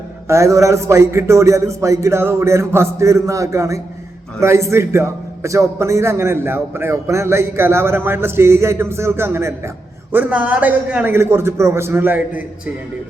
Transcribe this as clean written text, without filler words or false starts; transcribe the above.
അതായത് ഒരാൾ സ്പൈക്ക് ഇട്ട് ഓടിയാലും സ്പൈക്ക് ഇടാതെ ഓടിയാലും ഫസ്റ്റ് വരുന്ന ആൾക്കാണ് പ്രൈസ് കിട്ടുക. പക്ഷെ ഒപ്പനയിൽ അങ്ങനെയല്ല. ഒപ്പനയല്ല, ഈ കലാപരമായിട്ടുള്ള സ്റ്റേജ് ഐറ്റംസുകൾക്ക് അങ്ങനെയല്ല. ഒരു നാടകമൊക്കെ ആണെങ്കിൽ കുറച്ച് പ്രൊഫഷണൽ ആയിട്ട് ചെയ്യേണ്ടി വരും.